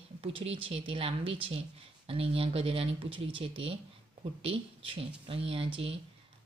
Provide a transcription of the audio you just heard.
પૂંછડી છે તે લાંબી છે અને અહીંયા ગધેડાની પૂંછડી છે તે ખોટી છે. તો અહીંયા જે